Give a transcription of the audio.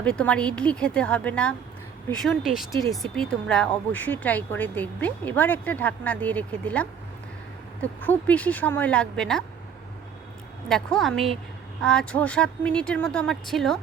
তবে তোমার ইডলি খেতে হবে না। ভীষণ টেস্টি রেসিপি, তোমরা অবশ্যই ট্রাই করে দেখবে। এবার একটা ঢাকনা দিয়ে রেখে দিলাম। তো খুব বেশি সময় লাগবে না। দেখো আমি 6-7 মিনিটের মতো আমার ছিল।